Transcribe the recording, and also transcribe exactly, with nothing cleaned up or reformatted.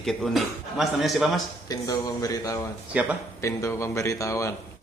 Sedikit unik. Mas, namanya siapa, Mas? Pintu pemberitahuan. Siapa? Pintu pemberitahuan.